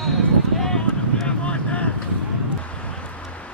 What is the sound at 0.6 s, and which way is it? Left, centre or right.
Clip-clop, centre.